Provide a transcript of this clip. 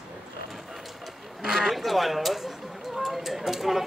Bringt eine Weile, oder was? Kommst du mal nach